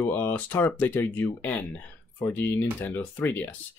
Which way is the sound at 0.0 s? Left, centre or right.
Left.